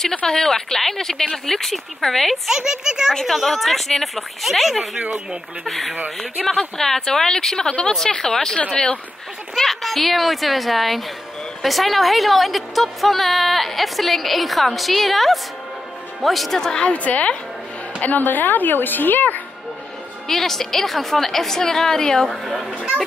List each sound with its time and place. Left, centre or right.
0.3 s a woman's voice: centre
2.4 s speech: centre
3.3 s a woman's voice: centre
9.6 s a woman's voice: centre
16.8 s a woman's voice: left
18.0 s a woman's voice: left
20.2 s a woman's voice: centre